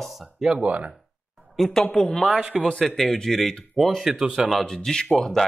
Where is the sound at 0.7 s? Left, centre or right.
Right.